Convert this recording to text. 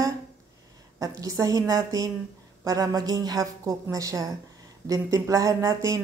At gisahin natin para maging half cook na siya. Then timplahan natin.